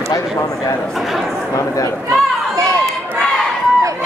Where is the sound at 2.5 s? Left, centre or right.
Right.